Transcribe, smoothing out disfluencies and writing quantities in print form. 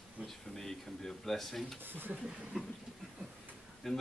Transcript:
Which for me can be a blessing. In